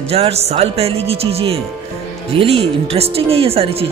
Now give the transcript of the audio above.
हजार साल पहले की चीज़ें हैं। रियली इंटरेस्टिंग है ये सारी चीज़ें।